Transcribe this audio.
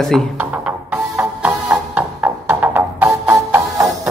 Kasih.